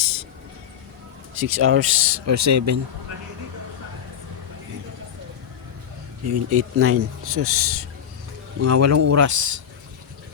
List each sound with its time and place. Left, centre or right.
1.4 s a man's voice: right
6.2 s a man's voice: right